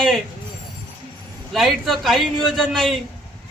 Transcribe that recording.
आहे. लाईटचं काही नियोजन नाही.